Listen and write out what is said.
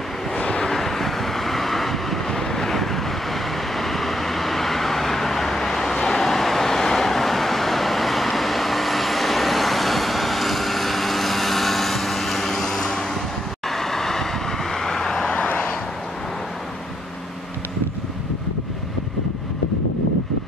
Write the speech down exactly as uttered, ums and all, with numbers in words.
(no speech)